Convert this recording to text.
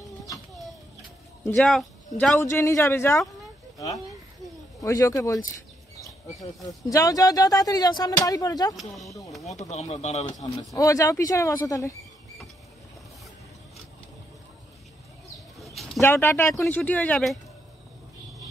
যাও যাও, উজ্জয়িনী যাবে, যাও। ওই যে ওকে বলছি, যাও যাও যাও, তাড়াতাড়ি যাও, সামনে দাঁড়িয়ে পড়ে যাও। ও যাও, পিছনে বসো তাহলে। যাও, টাটা, এক্ষুনি ছুটি হয়ে যাবে।